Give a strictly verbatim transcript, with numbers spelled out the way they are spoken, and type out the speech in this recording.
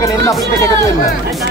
එන්න අපිත් එක්ක එකතු වෙන්න.